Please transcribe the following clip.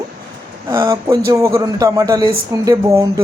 కొంచెం ఒక 2 టమాటాలు వేసుకుంటే బాగుంటుంది.